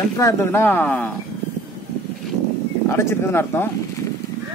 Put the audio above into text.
சென்டராக இருந்ததுன்னா அடைச்சிருக்குதுன்னு அர்த்தம்.